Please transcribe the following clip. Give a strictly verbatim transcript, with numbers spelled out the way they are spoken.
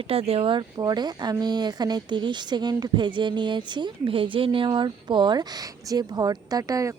এটা দেওয়ার পরে আমি এখানে তিরিশ সেকেন্ড ভেজে নিয়েছি। ভেজে নেওয়ার পর যে ভর্তাটা।